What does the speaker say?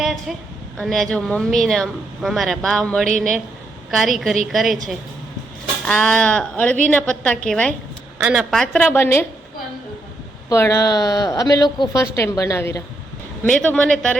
છે અને આ જો મમ્મીને અમારા બા મળીને કારીગરી કરે છે. આ અળવીના પત્તા કહેવાય, આના પાતરા બને, પણ અમે લોકો ફર્સ્ટ ટાઈમ બનાવી રહ્યા. મેં તો મને તરે.